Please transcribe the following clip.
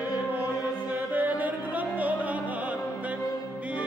Volse veder troppo d'amante.